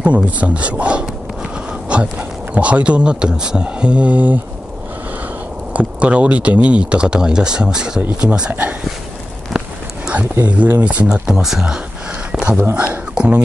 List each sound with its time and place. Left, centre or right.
0.0 s speech: right
5.7 s speech: right
10.4 s speech: right
11.1 s speech: centre
12.3 s a sound: centre
12.7 s speech: right